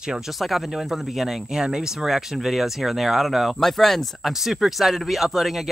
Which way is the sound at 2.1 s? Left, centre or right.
Centre.